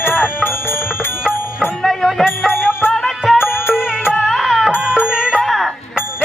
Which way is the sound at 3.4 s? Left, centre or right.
Left.